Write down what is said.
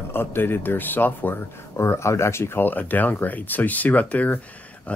Updated their software, or I would actually call it a downgrade. So you see right there,